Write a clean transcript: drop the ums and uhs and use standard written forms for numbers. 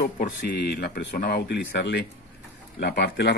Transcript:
Por si la persona va a utilizarle la parte de la